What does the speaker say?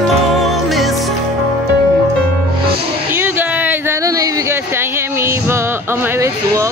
Moments. You guys, I don't know if you guys can hear me, but on my way to work.